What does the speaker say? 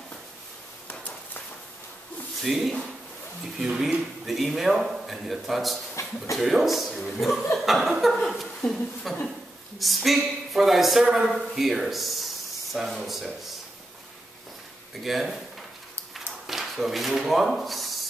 See? If you read the email and the attached materials, you will know. Speak, for thy servant hears, Samuel says. Again, so we move on.